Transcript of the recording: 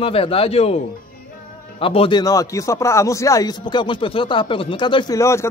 Na verdade, eu abordei não aqui só para anunciar isso, porque algumas pessoas já estavam perguntando: cadê os filhotes?